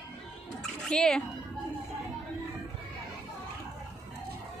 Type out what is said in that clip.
Here.